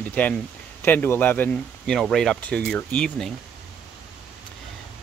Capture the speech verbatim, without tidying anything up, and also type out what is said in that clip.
to ten, ten to eleven, you know, right up to your evening.